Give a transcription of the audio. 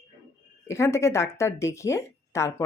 এখান থেকে ডাক্তার দেখিয়ে তারপর।